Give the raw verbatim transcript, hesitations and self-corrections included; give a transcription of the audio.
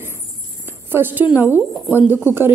First ನಾವು ಒಂದು cooker.